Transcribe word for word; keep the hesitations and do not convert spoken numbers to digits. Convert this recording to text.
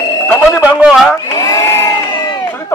Tomoni bango.